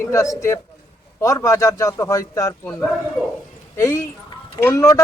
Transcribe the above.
তিনটা স্টেপ পর বাজারজাত হয় তার পণ্য। এই পণ্যটা।